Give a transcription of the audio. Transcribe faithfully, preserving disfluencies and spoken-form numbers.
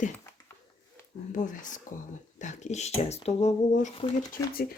Обов'язково. Так, і ще столову ложку гірчиці.